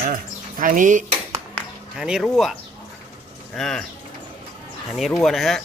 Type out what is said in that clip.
ทางนี้รั่ว ทางนี้รั่วนะฮะ